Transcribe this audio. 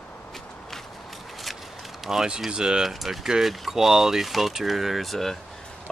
I always use a good quality filter. There's a